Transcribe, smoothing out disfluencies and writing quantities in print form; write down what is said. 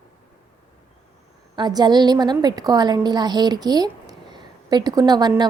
ఆ జెల్ని మనం పెట్టుకోవాలండి. ఇలా హెయిర్కి పెట్టుకున్న 1.